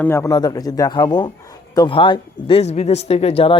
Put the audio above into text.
আমি আপনাদের কাছে দেখাবো। তো ভাই, দেশ বিদেশ থেকে যারা